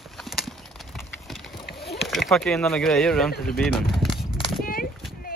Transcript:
Vi packar in alla grejer ordentligt i bilen.